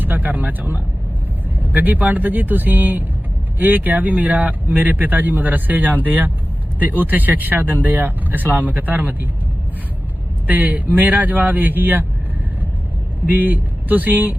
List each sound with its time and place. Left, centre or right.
0.0 s speech: right
10.4 s speech: right
13.2 s speech: right